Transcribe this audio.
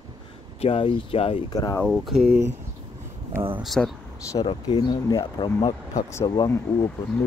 ចៃចៃការ៉ាអូខេ សិតសរគិនអ្នកប្រមឹកផឹកសវឹងអួពនុ។